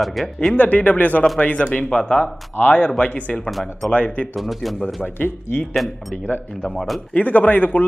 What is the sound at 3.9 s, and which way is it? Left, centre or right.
Speech, left.